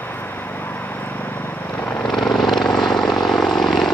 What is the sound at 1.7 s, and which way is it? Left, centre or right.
Vehicle, left.